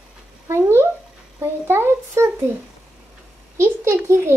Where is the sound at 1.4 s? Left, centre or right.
Right.